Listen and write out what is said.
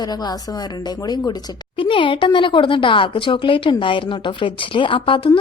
ഓരോ ഗ്ലാസ് മിറിണ്ടയും കൂടിയും കുടിച്ചിട്ട്. പിന്നെ ഏട്ടൻ ഇന്നലെ കൊടുത്ത ഡാർക്ക് ചോക്ലേറ്റ് ഉണ്ടായിരുന്നു കേട്ടോ ഫ്രിഡ്ജിൽ. അപ്പൊ അതൊന്ന്